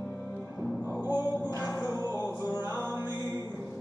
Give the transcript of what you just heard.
I woke with the wolves around me.